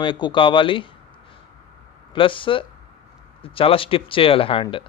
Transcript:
ఎక్కువ కావాలి, ప్లస్ చాలా స్టిఫ్ చేయాలి హ్యాండ్.